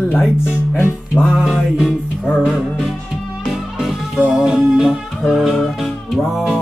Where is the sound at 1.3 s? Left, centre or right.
Centre.